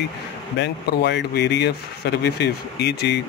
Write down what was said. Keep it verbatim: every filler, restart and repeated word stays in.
Bank provide various services, for example.